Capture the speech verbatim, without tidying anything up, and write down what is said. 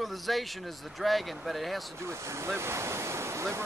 Visualization is the dragon, but it has to do with your liver. Liver.